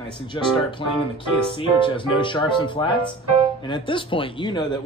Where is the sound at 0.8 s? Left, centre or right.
Centre.